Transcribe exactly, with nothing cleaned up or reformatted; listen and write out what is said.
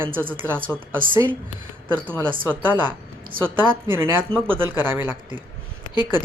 यांचा जर त्रास होत असेल तर तुम्हाला स्वतःला स्वतः निर्णयात्मक बदल करावे लागतील. हे कधी.